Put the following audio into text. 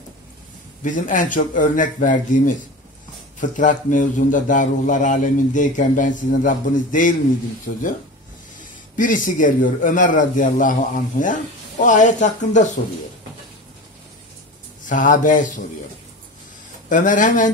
Bizim en çok örnek verdiğimiz fıtrat mevzunda daha ruhlar alemindeyken ben sizin Rabbiniz değil miydim sözü. Birisi geliyor Ömer radıyallahu anhu'ya, o ayet hakkında soruyor. Sahabeye soruyor. Ömer hemen